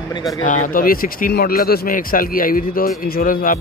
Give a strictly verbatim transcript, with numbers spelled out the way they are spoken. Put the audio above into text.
Company करके। हाँ, तो अब ये सिक्सटीन मॉडल है, तो इसमें एक साल की आई हुई थी, तो इंश्योरेंस आप।